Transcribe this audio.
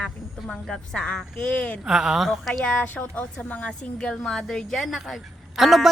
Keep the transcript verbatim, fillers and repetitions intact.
Aking tumanggap sa akin. Ah, ah. O kaya shout out sa mga single mother dyan. Naka, Ano ba?